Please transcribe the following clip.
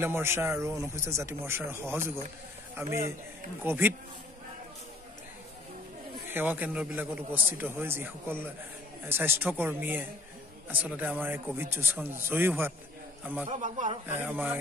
মৰ্চা আৰু অনুসূচিত জাতি মৰ্চাৰ সহযোগত আমি ক'ভিড সেৱা কেন্দ্ৰবিলাকত উপস্থিত হৈ যিসকল স্বাস্থ্যকৰ্মীয়ে আচলতে আমাৰ এই ক'ভিড যুঁজখন জয়ী হোৱাত আমাক আমাৰ।